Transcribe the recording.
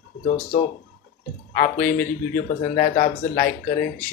दोस्तों, आपको ये मेरी वीडियो पसंद आए तो आप इसे लाइक करें।